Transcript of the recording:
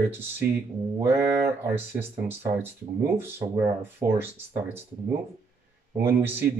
To see where our system starts to move, so where our force starts to move. And when we see